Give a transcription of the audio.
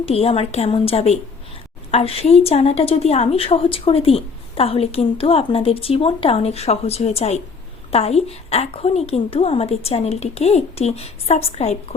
আমার কেমন যাবে। আর সেই জানাটা যদি আমি সহজ করে দিই, তাহলে কিন্তু আপনাদের জীবনটা অনেক সহজ হয়ে যায়। তাই এখনই কিন্তু আমাদের চ্যানেলটিকে একটি সাবস্ক্রাইব।